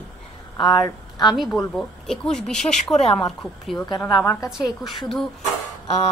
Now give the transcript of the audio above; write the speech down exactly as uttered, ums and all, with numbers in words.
আর আমি বলবো একুশ বিশেষ করে আমার খুব প্রিয়, কেননা আমার কাছে একুশ শুধু।